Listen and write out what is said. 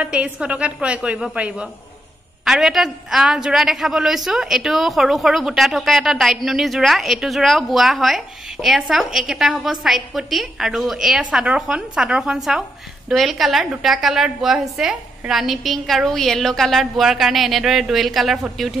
2300 টকাত ক্ৰয় কৰিব পাৰিব। আৰু এটা যোৰা দেখাব লৈছোঁ। এইটো সৰু সৰু বুটা থকা এটা ডাইট নুনি যোৰা। এইটো যোৰাও বোৱা হয়। এয়া চাওক, এইকেইটা হ'ব চাইড পতি আৰু এয়া চাদৰখন। চাদৰখন চাওক, ডুৱেল কালাৰ, দুটা কালাৰত বোৱা হৈছে। ৰাণী পিংক আৰু য়েল্ল' কালাৰত বোৱাৰ কাৰণে এনেদৰে ডুৱেল কালাৰ ফুটি উঠিছে।